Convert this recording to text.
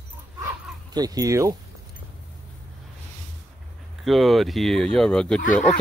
Okay, heel. Good heel. You're a good girl.